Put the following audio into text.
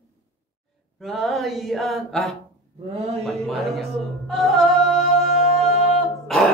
Rai ah. Raih. Balik ya.